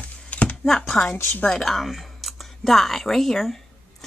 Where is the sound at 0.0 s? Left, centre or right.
Left.